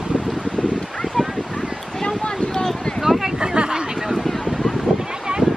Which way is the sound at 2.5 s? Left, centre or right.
Centre.